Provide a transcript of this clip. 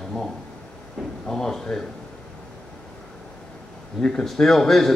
Almost heaven. You can still visit.